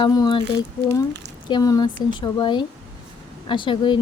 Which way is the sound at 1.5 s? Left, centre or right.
Centre.